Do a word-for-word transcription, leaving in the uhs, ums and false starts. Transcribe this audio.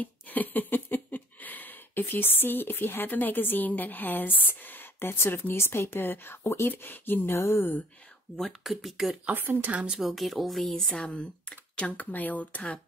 If you see, if you have a magazine that has that sort of newspaper, or if you know what could be good, oftentimes we'll get all these um, junk mail type.